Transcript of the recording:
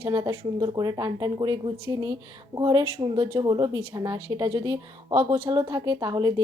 বিছানাটা সুন্দর করে টান টান করে গুছিয়ে নিই। ঘরের সৌন্দর্য হলো বিছানা, সেটা যদি অগোছালো থাকে তাহলে।